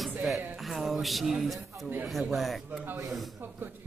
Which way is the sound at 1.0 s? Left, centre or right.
Centre.